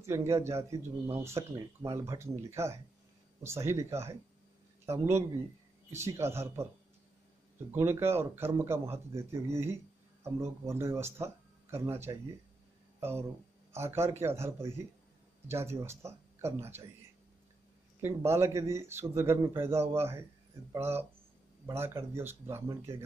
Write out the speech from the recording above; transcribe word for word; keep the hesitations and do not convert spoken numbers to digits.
व्यंग्या जाति जो मीमांसक ने कुमारिल भट्ट ने लिखा है वो सही लिखा है। तो हम लोग भी इसी के आधार पर जो गुण का और कर्म का महत्व देते हुए ही हम लोग वर्ण व्यवस्था करना चाहिए और आकार के आधार पर ही जाति व्यवस्था करना चाहिए। क्योंकि बालक यदि शूद्र घर में पैदा हुआ है, बड़ा बड़ा कर दिया उसको ब्राह्मण के।